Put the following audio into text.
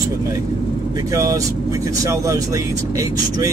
With me, because we could sell those leads extremely.